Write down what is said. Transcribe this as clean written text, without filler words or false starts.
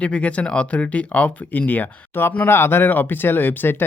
Identification Authority of India. তো আপনারা আধারের অফিসিয়াল ওয়েবসাইটটা।